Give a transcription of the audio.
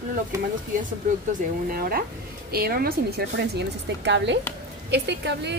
Lo que más nos piden son productos de una hora. Vamos a iniciar por enseñarles este cable. Este cable